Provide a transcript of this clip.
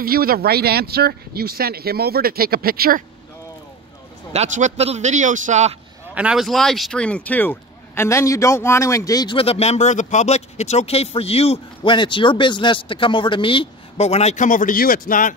You the right answer? You sent him over to take a picture? No, that's what the video saw. And I was live streaming too. And then you don't want to engage with a member of the public. It's okay for you when it's your business to come over to me, but when I come over to you, it's not.